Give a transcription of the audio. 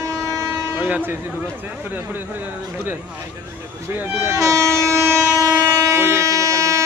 ওই যাচ্ছে, এসি ঢুকাচ্ছে। সরে যা, সরে যা, সরে যা, দূরে দূরে দূরে। ওই যে এসি লোকাল।